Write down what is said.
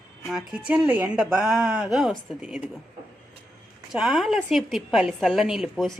మా కిచెన్లో ఎండ బాగా వస్తుంది. ఇదిగో చాలాసేపు తిప్పాలి చల్లనీళ్ళు పోసి.